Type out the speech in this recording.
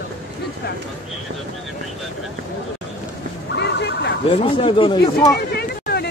Lütfen. Verecekler. Vermişlerdi ona izin. Vereceğini.